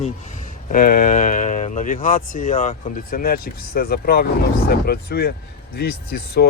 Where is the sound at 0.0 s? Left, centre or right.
Left.